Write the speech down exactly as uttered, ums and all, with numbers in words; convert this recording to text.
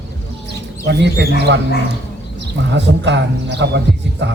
วันนี้เป็นวัน มหาสงกรานต์นะครับวันที่ สิบสาม